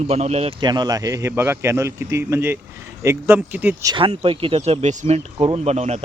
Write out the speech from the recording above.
बनवलेलं कॅनल आहे. हे बघा, कॅनल किती म्हणजे एकदम किती छानपैकी त्याचं बेसमेंट करून बनवण्यात.